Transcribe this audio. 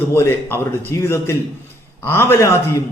അതുപോലെ അവരുടെ ജീവിതത്തിൽ ആവലാതിയും.